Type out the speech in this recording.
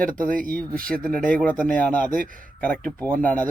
എടുത്തത് ഈ വിഷയത്തിന്റെ ഇടയിൽ കൂടെ തന്നെയാണ്. അത് കറക്റ്റ് പോയിന്റാണ്. അത്.